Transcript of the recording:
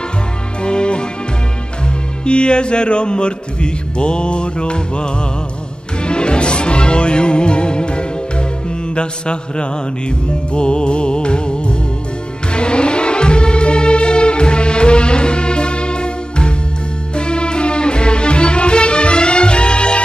Oh, jezero mrtvih borova, svoju da sahranim bol.